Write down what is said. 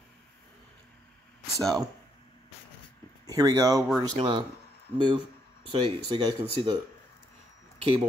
So here we go. We're just gonna move so you guys can see the cable.